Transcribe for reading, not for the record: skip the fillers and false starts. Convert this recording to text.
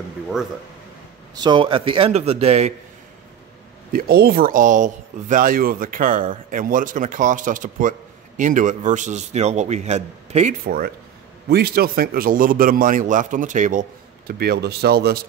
Be worth it. So at the end of the day, the overall value of the car and what it's going to cost us to put into it versus, you know, what we had paid for it, we still think there's a little bit of money left on the table to be able to sell this.